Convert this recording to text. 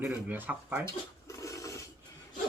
머리를 위해 삭발?